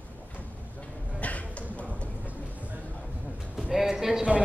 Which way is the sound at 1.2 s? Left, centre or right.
Left.